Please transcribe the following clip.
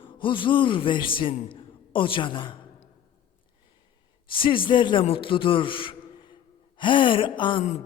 Huzur versin o cana. Sizlerle mutludur her an.